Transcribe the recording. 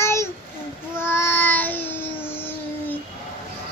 Bye.